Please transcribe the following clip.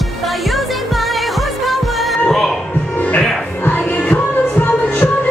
By using my horsepower. Wrong. F. I get comments from a